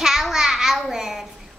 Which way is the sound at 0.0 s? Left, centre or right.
Centre.